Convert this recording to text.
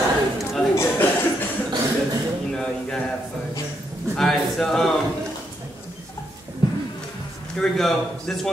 You know, you gotta have fun. All right, so here we go. This one.